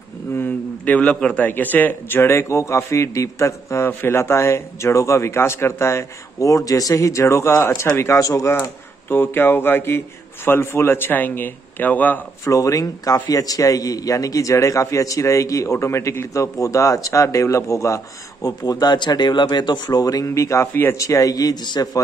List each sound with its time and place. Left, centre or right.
0.3 s a man's voice: left
9.1 s a man's voice: left
12.4 s a man's voice: left
20.7 s a man's voice: left
21.0 s a man's voice: left